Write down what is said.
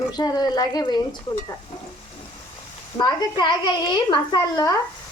నిమిషాలు ఇలాగే వేయించుకుంటా. బాగా కాగాయి మసాలాలో.